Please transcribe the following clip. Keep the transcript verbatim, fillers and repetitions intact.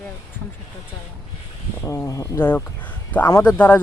সংসারটা চালায়। ও, যাই হোক, তো আমাদের দ্বারা।